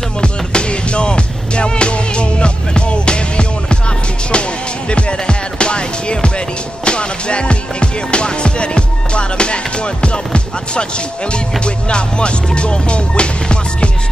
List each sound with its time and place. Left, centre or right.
0.2 s music: left
10.0 s speech: left
11.3 s music: left